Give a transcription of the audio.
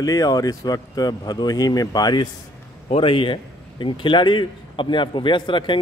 और इस वक्त भदोही में बारिश हो रही है, लेकिन खिलाड़ी अपने आप को व्यस्त रखेंगे।